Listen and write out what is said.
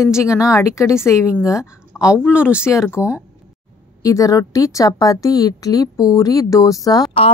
செஞ்சிங்கன்னா அடிக்கடி செய்வீங்க, அவ்வளோ ருசியாக இருக்கும். இதை ரொட்டி, சப்பாத்தி, இட்லி, பூரி, தோசை,